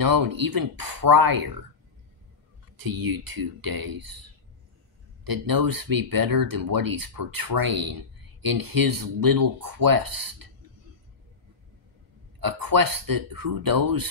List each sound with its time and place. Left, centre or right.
0.0 s speech: right
2.8 s speech: right
5.2 s speech: right
12.4 s speech: right